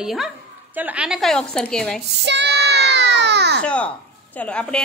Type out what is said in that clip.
હા, ચલો, આને કયો અક્ષર કહેવાય? શ. ચલો, આપણે.